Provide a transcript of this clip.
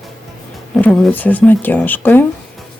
Роблю це з натяжкою.